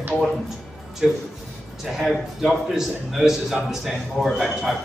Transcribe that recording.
Important to have doctors and nurses understand more about type.